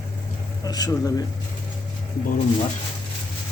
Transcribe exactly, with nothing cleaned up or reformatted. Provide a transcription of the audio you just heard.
Şurada bir borum var.